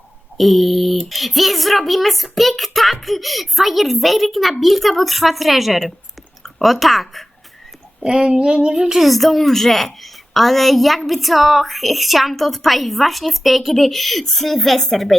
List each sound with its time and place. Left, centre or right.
0.3 s a woman's voice: centre
8.0 s speech: centre
8.7 s speech: centre
9.0 s a woman's voice: centre